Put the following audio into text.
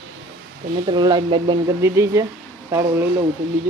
તો મિત્રો, light byte બંધ કરી દીધી છે, તાળો લઈ લઉં છું બીજું.